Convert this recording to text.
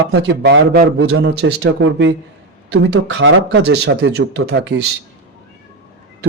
আপনাকে বারবার বোঝানোর চেষ্টা করবে, তুমি তো খারাপ কাজের সাথে যুক্ত থাকিস।